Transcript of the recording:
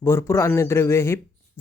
भरपूर अन्नद्रव्य हे.